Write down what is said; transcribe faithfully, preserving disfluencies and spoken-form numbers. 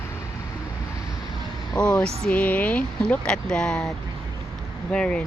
Oh, see? Look at that. Very